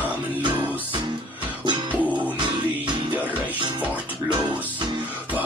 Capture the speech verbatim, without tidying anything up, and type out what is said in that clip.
Namenlos und ohne Lieder recht wortlos.